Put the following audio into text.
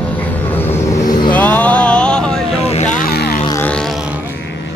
Vô chả.